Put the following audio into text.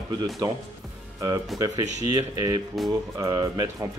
Peu de temps pour réfléchir et pour mettre en